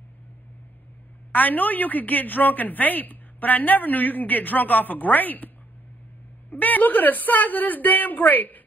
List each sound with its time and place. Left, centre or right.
1.3 s a woman's voice: left
6.5 s a woman's voice: left